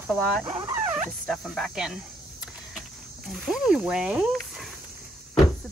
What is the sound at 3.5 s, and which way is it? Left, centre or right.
Speech, centre.